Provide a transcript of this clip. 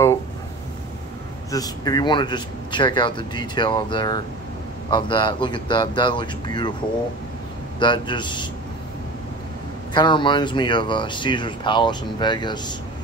So, just if you want to just check out the detail of that, look at that. That looks beautiful. That just kind of reminds me of Caesar's Palace in Vegas.